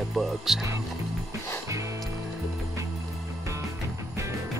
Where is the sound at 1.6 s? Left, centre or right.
Right.